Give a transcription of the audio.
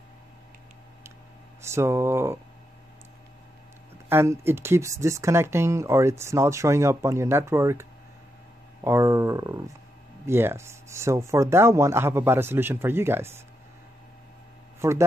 So, and it keeps disconnecting, or it's not showing up on your network, or yes. So for that one, I have a better solution for you guys. For